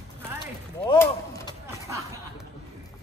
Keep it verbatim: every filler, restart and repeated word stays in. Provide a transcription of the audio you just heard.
Bố.